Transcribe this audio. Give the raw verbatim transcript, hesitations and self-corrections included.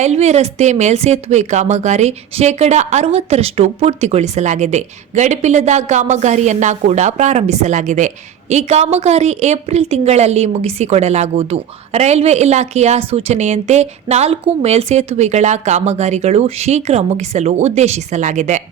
Railway ರಸ್ತೆ ಮೇಲ್ಸೇತುವೆ ಕಾಮಗಾರಿ ಶೇಕಡ ಅರವತ್ತರಷ್ಟು ಪೂರ್ತಿಗೊಳಿಸಲಾಗಿದೆ. ಗಡಿಪಿಲದ ಕಾಮಗಾರಿಯನ್ನ ಕೂಡ ಪ್ರಾರಂಭಿಸಲಾಗಿದೆ. ಈ ಕಾಮಗಾರಿ ಏಪ್ರಿಲ್ ತಿಂಗಳಲ್ಲಿ ಮುಗಿಸಿಕೊಡಲಾಗುವುದು. ರೈಲ್ವೆ ಇಲಾಖೆಯ ಸೂಚನೆಯಂತೆ ನಾಲ್ಕು ಮೇಲ್ಸೇತುವೆಗಳ ಕಾಮಗಾರಿಗಳು ಶೀಘ್ರ ಮುಗಿಸಲು ಉದ್ದೇಶಿಸಲಾಗಿದೆ.